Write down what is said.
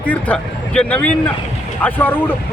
तीर्थ जे नवीन अश्वारूढ.